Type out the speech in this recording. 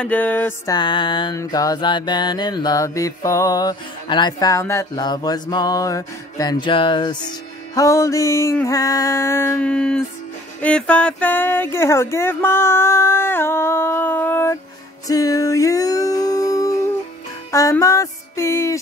Understand, 'cause I've been in love before, and I found that love was more than just holding hands. If I give my heart to you, I must be.